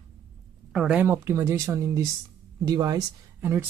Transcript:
RAM optimization in this device, and it's